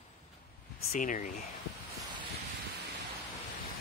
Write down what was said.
Scenery.